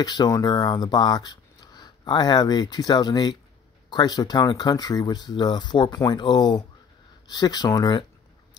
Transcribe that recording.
Cylinder on the box. I have a 2008 Chrysler Town and Country with the 4.0 six-cylinder.